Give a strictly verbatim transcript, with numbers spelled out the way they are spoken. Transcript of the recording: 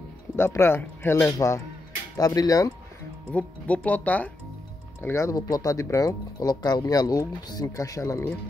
Dá pra relevar. Tá brilhando. Vou, vou plotar, tá ligado? Vou plotar de branco, colocar a minha logo, se encaixar na minha.